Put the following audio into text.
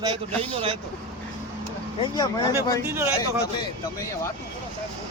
રાયતો, દહીંનો રાયતો. કઈ ગયા મહેશભાઈ? અમે બુંદીનો રાયતો ખાધો. તમે અહીંયા વાતો કરો સાહેબ.